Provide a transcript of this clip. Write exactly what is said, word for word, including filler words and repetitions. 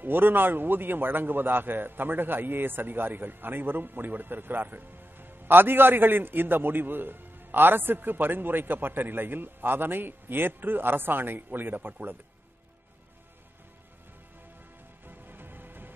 ஒரு நாள் ஊதியம் வழங்குவதாக தமிழக ஐ ஏ எஸ் அதிகாரிகள் அனைவரும் முடிவெடுத்திருக்கிறார்கள். அதிகாரிகளின் இந்த முடிவு அரசுக்கு பரிந்துரைக்கப்பட்ட நிலையில் அதனை ஏற்று அரசாணை வெளியிடப்பட்டுள்ளது.